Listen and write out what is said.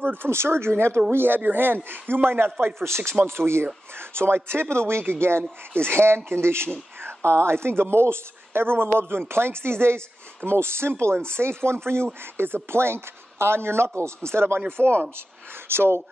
From surgery and have to rehab your hand, you might not fight for 6 months to a year. So my tip of the week, again, is hand conditioning. I think everyone loves doing planks these days. The most simple and safe one for you is the plank on your knuckles instead of on your forearms. So